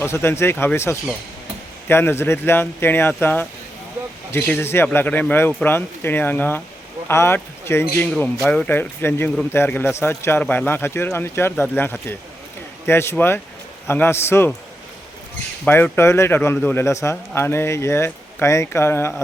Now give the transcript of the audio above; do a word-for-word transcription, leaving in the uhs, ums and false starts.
असो तेंचो एक हावेस आसलो. त्या नजरेंतल्यान तेणें आतां G T C C आपल्या कडेन मेळ्ळे उपरांत तेणें हांगा आठ changing room, bio changing room तयार केल्ले आसा, चार बायलां खातीर आनी चार दादल्यां खातीर. त्या शिवाय हांगा स बायो टॉयलेट हाडून दवरलेले आसा आनी हे कांय.